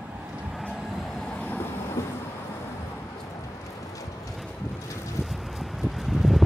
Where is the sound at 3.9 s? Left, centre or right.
Left.